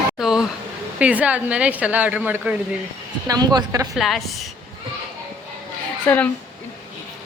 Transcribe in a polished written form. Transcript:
So pizza ಆದಮೇಲೆ ಇಷ್ಟೆಲ್ಲ order ಮಾಡ್ಕೊಂಡಿದ್ದೀವಿ ನಮಗೋಸ್ಕರ ಫ್ಲ್ಯಾಶ್. ಸೊ ನಮ್ಮ.